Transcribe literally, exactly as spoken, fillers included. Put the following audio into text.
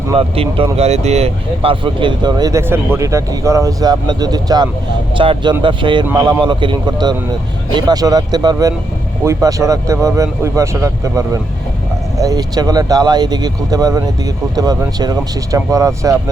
আপনার তিন টন গাড়ি দিয়ে পারফেক্টলি দিতে পারবেন। এই দেখছেন বডিটা কি করা হয়েছে। আপনার যদি চান চারজন ব্যবসায়ীর মালামালও ক্যারিং করতে পারবেন। এই পাশেও রাখতে পারবেন, ওই পাশেও রাখতে পারবেন, ওই পাশেও রাখতে পারবেন। ইচ্ছা করলে ডালা এদিকে খুলতে পারবেন, এদিকে খুলতে পারবেন, সেরকম সিস্টেম করা আছে। আপনি।